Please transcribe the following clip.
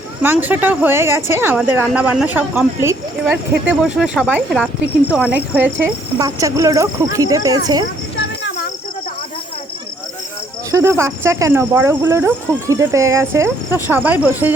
মাংসটাও হয়ে গেছে, আমাদের রান্না বান্না সব কমপ্লিট। এবার খেতে বসবে সবাই। রাত্রি কিন্তু অনেক হয়েছে, বাচ্চাগুলোরও খুব খিদে পেয়েছে। শুধু বাচ্চা কেন, বড়গুলোরও খুব খিদে পেয়ে গেছে। তো সবাই বসে।